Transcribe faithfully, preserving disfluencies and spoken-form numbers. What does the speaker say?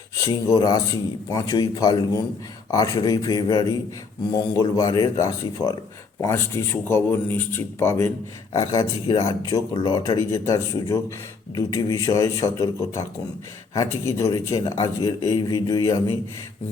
সিংহ রাশি, পাঁচই ফাল্গুন, আঠেরোই ফেব্রুয়ারি মঙ্গলবারের রাশিফল। পাঁচটি সুখবর নিশ্চিত পাবেন, একাধিক রাজযোগ, লটারি জেতার সুযোগ, দুটি বিষয়ে সতর্ক থাকুন। হ্যাঁ, ঠিকই ধরেছেন, আজকের এই ভিডিওই আমি।